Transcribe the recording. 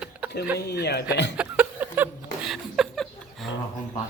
คือไม่เหี่ยวแต่ ผมปะ